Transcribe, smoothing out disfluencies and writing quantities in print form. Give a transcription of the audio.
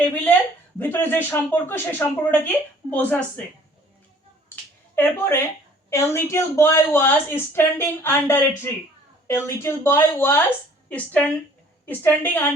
টেবিলের ভিতরে যে সম্পর্ক, সেই সম্পর্কটা কি বোঝাচ্ছে। এরপরে, a little boy was standing under a tree. A little boy was standing.